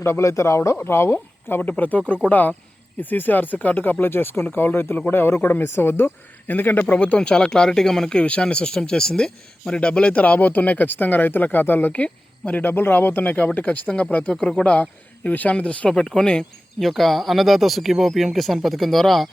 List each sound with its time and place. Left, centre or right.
0.0 s speech: left
0.9 s speech: left; by 15.9 s centre
15.9 s speech: centre